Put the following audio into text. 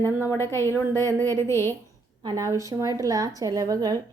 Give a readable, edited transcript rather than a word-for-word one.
നമ്മുടെ കയ്യിലുണ്ട് എന്ന് കരുതി അനാവശ്യമായിട്ടുള്ള ചിലവുകൾ.